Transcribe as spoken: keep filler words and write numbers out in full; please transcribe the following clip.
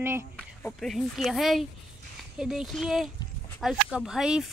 ने ऑपरेशन किया है, ये देखिए। और इसका भाई।